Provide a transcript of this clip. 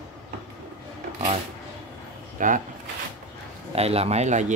Rồi. Đó. Đây là máy laser.